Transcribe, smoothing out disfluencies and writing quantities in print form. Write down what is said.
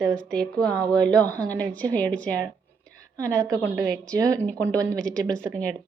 ദിവസത്തേക്കും ആവുമല്ലോ അങ്ങനെ വെച്ച് മേടിച്ചതാണ്. അങ്ങനെ അതൊക്കെ കൊണ്ട് വെച്ചു. ഇനി കൊണ്ടുവന്ന വെജിറ്റബിൾസൊക്കെ ഇങ്ങ് എടുത്ത്.